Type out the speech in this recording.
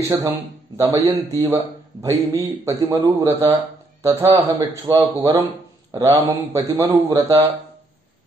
Naishadham దమయంతీవ భైమీ పతిమనువ్రత తథాహమిక్ష్వాకువరం Ramam పతిమనువ్రత.